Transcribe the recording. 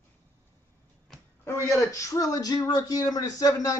And we got a trilogy rookie number to 799.